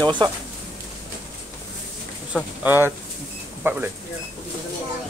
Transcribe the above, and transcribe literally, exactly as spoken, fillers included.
Yang masak? Masak. Uh, empat boleh?